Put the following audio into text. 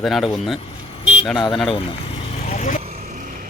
ആതനാട് 1, ഇതാണ് ആതനാട് 1.